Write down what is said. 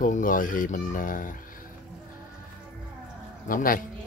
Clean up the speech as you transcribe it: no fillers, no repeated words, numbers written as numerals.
Khuôn rồi thì mình nắm đây.